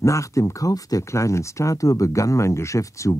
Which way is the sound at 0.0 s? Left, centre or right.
Left.